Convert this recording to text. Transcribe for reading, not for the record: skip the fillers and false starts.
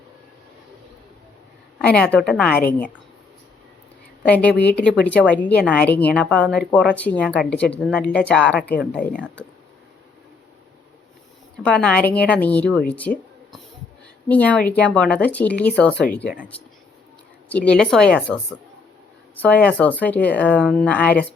അതിനകത്തോട്ട് നാരങ്ങ. അപ്പോൾ എന്റെ വീട്ടിൽ പിടിച്ച വലിയ നാരങ്ങയാണ്. അപ്പോൾ അതൊന്നൊരു കുറച്ച് ഞാൻ കണ്ടിച്ചെടുത്ത്, നല്ല ചാറൊക്കെ ഉണ്ട് അതിനകത്ത്. അപ്പോൾ ആ നാരങ്ങയുടെ നീരും ഒഴിച്ച് ഇനി ഞാൻ ഒഴിക്കാൻ പോണത് ചില്ലി സോസ് ഒഴിക്കുകയാണ്. ചില്ലിയിലെ സോയാ സോസ് ഒരു അര.